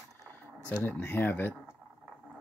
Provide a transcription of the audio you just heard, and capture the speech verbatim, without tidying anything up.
So I didn't have it.